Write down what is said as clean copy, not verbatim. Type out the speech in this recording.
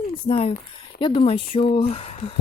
Не знаю. Я думаю, що.